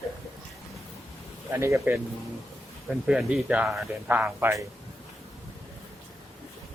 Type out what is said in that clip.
อันนี้ก็เป็น เพื่อนๆที่จะเดินทางไป